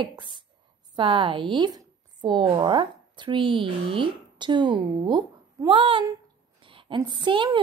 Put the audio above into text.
6, 5, 4, 3, 2, 1. And same.